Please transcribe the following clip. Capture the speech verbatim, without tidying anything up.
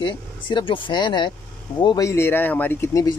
सिर्फ जो फ़ैन है वो भाई ले रहा है हमारी कितनी बिजली।